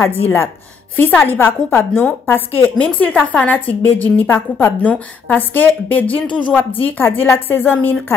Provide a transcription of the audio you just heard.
Kadilak. Fi sa li pa koupab non, paske menm si l ta fanatik Bedjine li pa koupab non, paske Bedjine toujou ap di Kadilak se zanmi l.